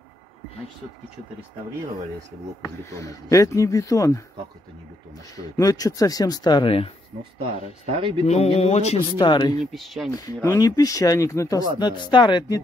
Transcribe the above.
Значит, все-таки что-то реставрировали, если блок из бетона здесь. Это не бетон. Как это не бетон? А что это? Ну, это что-то совсем старое. Ну, старый. Старый бетон. Ну, очень старый. Не песчаник, ни Ну, не песчаник, но это, Ну, ладно. это старый, это не